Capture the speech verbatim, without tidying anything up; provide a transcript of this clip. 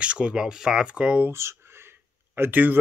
Scored about five goals. I do.